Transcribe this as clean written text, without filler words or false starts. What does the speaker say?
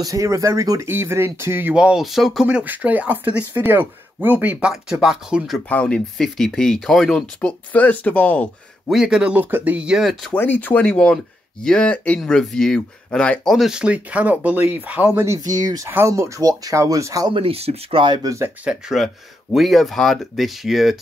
Here, a very good evening to you all. So coming up straight after this video, we'll be back-to-back £100 in 50p coin hunts. But first of all, we are going to look at the year 2021 year in review. And I honestly cannot believe how many views, how much watch hours, how many subscribers, etc. we have had this year.